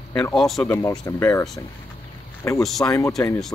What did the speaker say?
And also the most embarrassing. It was simultaneously.